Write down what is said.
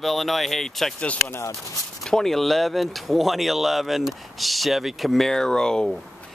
Illinois. Hey, check this one out. 2011 Chevy Camaro.